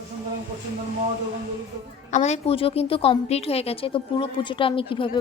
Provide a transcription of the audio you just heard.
আমাদের পুজো কিন্তু কমপ্লিট হয়ে গেছে। তো পুরো পুজোটা আমি কিভাবে